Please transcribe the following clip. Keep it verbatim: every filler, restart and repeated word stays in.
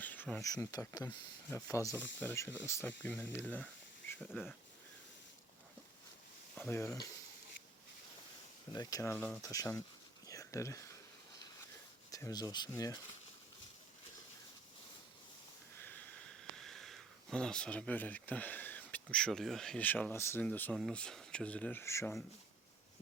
Şu an şunu taktım ve fazlalıkları şöyle ıslak bir mendille şöyle alıyorum. Böyle kenarlarına taşan yerleri temiz olsun diye. Ondan sonra böylelikle bitmiş oluyor. İnşallah sizin de sorunuz çözülür. Şu an.